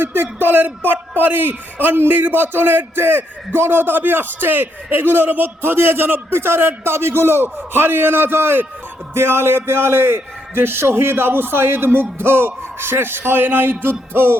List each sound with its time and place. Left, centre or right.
0.0 s a man's voice: right